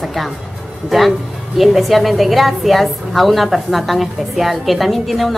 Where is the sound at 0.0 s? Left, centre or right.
Centre.